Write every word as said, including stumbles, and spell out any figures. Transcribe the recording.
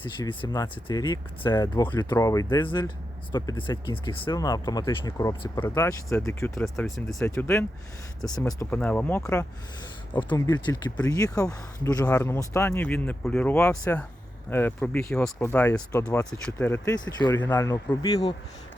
тисячі вісімнадцятий рік, це двохлітровий дизель, сто п'ятдесят кінських сил на автоматичній коробці передач, це D Q триста вісімдесят один, це семиступенева мокра. Автомобіль тільки приїхав, в дуже гарному стані, він не полірувався. Е, Пробіг його складає сто двадцять чотири тисячі оригінального пробігу.